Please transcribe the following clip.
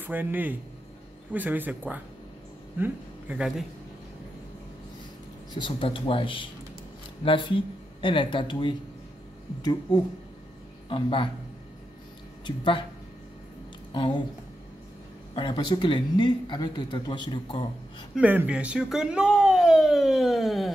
Freiné. Vous savez c'est quoi? Regardez. C'est son tatouage. La fille, elle est tatouée de haut en bas, du bas en haut. On a l'impression qu'elle est née avec les tatouages sur le corps. Mais bien sûr que non!